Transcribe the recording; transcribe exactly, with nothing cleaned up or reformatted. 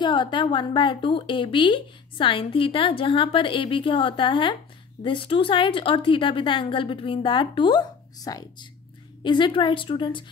क्या होता है one by two A B sine theta, जहां पर ए बी क्या होता है this two sides और theta be the angle between that two sides. Is it right students?